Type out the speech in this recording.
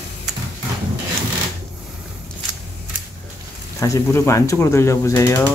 다시 무릎 안쪽으로 돌려보세요.